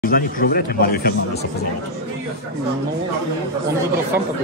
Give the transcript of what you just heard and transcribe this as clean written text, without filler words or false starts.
За них уже вряд ли Марио Фернандеса позовут. Ну, он выбрал сам такой.